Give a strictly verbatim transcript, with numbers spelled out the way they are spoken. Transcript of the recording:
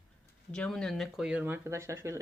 Camın önüne koyuyorum arkadaşlar. Şöyle.